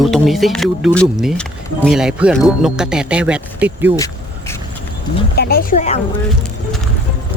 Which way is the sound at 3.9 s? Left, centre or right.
Centre.